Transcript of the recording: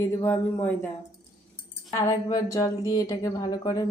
দিয়ে দেবো আমি ময়দা। আর একবার জল দিয়ে এটাকে ভালো করে।